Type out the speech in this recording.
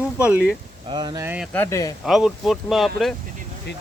ઉપાડ લઈએ. હા, અને અહીંયા કાઢે. આઉટપુટમાં આપણે.